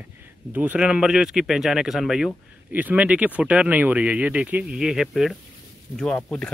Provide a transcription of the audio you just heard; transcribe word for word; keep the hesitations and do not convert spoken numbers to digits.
दूसरे नंबर जो इसकी पहचान है किसान भाइयों, इसमें देखिए फुटर नहीं हो रही है। ये देखिए, ये है पेड़ जो आपको दिखा।